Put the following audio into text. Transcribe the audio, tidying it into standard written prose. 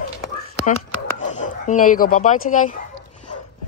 Huh? You know you go bye-bye today?